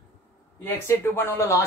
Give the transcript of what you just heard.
ఈ XA 2.1లో last.